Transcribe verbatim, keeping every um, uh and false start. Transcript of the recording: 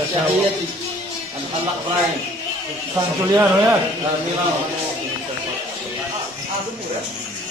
تحياتي الحلاق إبراهيم. سان جوليانو ياك؟ ميلانو.